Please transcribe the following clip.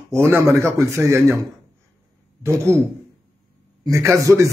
Waona amba neka kweli sahi ya nyangu. Donc, neka zo nde